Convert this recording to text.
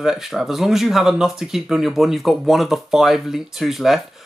Extrav. As long as you have enough to keep building your board and you've got one of the 5 Link 2s left,